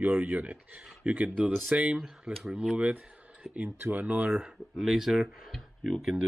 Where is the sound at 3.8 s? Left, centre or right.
Right.